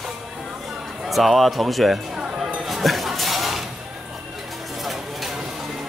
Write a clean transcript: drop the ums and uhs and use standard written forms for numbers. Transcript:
早啊，同学。